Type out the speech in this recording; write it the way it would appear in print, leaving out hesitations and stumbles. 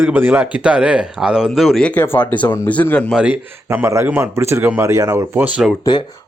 இருக்குது பார்த்தீங்களா கித்தாரு, அதை வந்து ஒரு AK-47 machine gun மாதிரி நம்ம ரகுமான் பிடிச்சிருக்க மாதிரியான ஒரு போஸ்டரை விட்டு.